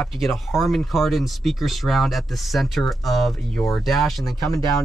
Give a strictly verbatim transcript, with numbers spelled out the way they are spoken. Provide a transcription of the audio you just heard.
You get a Harman Kardon speaker surround at the center of your dash, and then coming down